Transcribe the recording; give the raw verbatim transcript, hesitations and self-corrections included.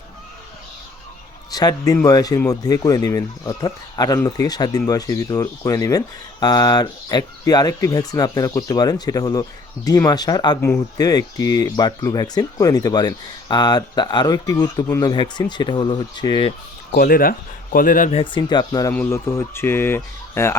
ষাট দিন বয়সের মধ্যে করে নেবেন, অর্থাৎ আটান্ন থেকে ষাট দিন বয়সের ভিতর করে নেবেন। আর একটি আরেকটি ভ্যাকসিন আপনারা করতে পারেন, সেটা হলো ডিম আসার আগ মুহূর্তেও একটি bird flu vaccine করে নিতে পারেন। আর আরও একটি গুরুত্বপূর্ণ ভ্যাকসিন, সেটা হলো হচ্ছে কলেরা। কলেরার ভ্যাকসিনটি আপনারা মূলত হচ্ছে।